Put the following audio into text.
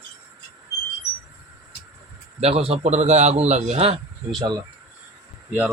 দেখো সব কটার গায়ে আগুন লাগবে, হ্যাঁ ইনশাল্লাহ। ইয়া।